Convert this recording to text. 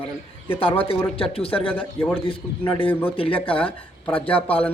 ఇక తర్వాత ఎవరు వచ్చారు చూశారు కదా, ఎవరు తీసుకుంటున్నాడు ఏమో తెలియక ప్రజాపాలన.